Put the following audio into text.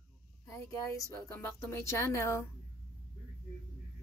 Hi guys! Welcome back to my channel.